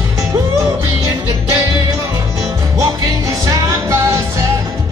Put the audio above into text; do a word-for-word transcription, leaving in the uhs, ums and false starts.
Ooh, me and the devil walking side by side.